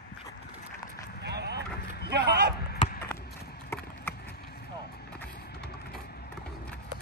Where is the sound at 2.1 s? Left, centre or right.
Right.